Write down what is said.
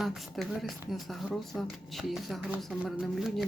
15 вересня, загроза, чи є загроза мирним людям?